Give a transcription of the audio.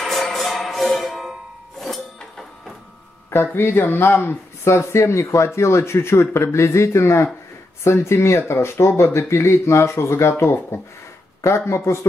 Как видим, нам совсем не хватило чуть-чуть, приблизительно сантиметра, чтобы допилить нашу заготовку. Как мы поступаем?